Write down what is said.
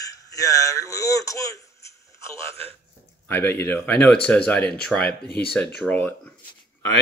Yeah, everyone, oh, I love it. I bet you do. I know it says I didn't try it, but he said draw it.